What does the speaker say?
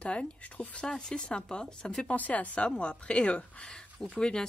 Je trouve ça assez sympa. Ça me fait penser à ça, moi. Après, vous pouvez bien